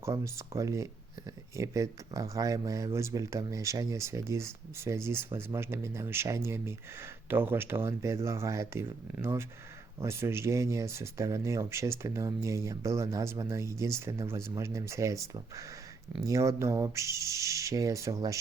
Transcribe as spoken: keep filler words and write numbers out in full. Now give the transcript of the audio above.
Сколь и предлагаемое Рузвельтом решение в связи, в связи с возможными нарушениями того, что он предлагает, и вновь осуждение со стороны общественного мнения было названо единственно возможным средством. Ни одно общее соглашение.